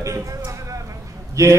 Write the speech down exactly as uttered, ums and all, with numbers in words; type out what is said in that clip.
Je.